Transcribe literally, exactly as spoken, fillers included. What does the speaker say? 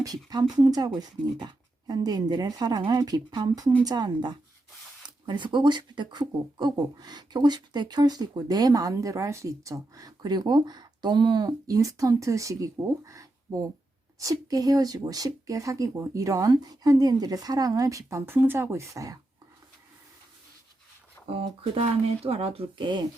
비판 풍자하고 있습니다. 현대인들의 사랑을 비판 풍자한다. 그래서 끄고 싶을 때 끄고, 끄고, 켜고 싶을 때 켤 수 있고 내 마음대로 할 수 있죠. 그리고 너무 인스턴트식이고 뭐 쉽게 헤어지고 쉽게 사귀고 이런 현대인들의 사랑을 비판 풍자하고 있어요. 어, 그 다음에 또 알아둘 게.